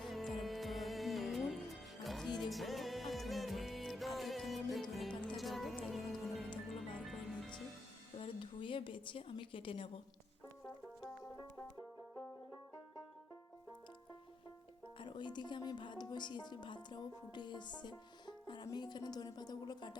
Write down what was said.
তারপর নুন আর জিরে গুঁড়ো আর ধনে গুঁড়ো। আর এখানে আমি ধনে পাতা দেবো, তাই জন্য ধনে পাতাগুলো বার করে নিচ্ছি। এবারে ধুয়ে বেছে আমি কেটে নেব। আর ওইদিকে আমি ভাত বসিয়েছি, ভাতটাও ফুটে এসছে। আর আমি এখানে ধনে পাতাগুলো কাটা।